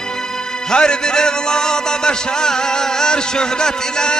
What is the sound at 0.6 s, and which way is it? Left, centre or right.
Music, centre.